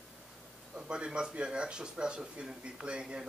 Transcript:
But it must be an extra special feeling to be playing here in